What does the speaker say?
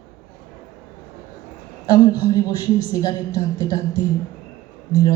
আমার ঘরে বসে সিগারেট টানতে টানতে।